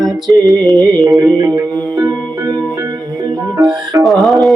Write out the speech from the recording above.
আছে। হরে।